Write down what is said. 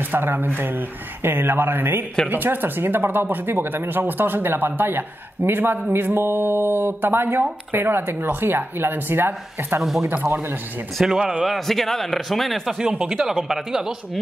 Está realmente la barra de medir. Cierto. Dicho esto, el siguiente apartado positivo que también nos ha gustado es el de la pantalla. Mismo tamaño, pero la tecnología y la densidad están un poquito a favor del S7. Sin lugar a dudas. Así que nada, en resumen, esto ha sido un poquito la comparativa, dos